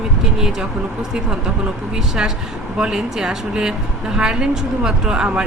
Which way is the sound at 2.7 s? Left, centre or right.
Centre.